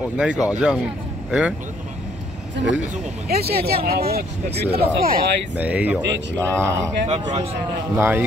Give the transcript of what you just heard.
哦，那个好像，哎，要下降了吗？是啦，没有啦，哪一？